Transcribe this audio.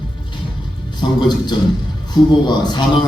선거 직전 후보가 사망.